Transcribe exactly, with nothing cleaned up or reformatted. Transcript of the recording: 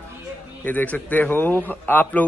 ये देख सकते हो आप लोग।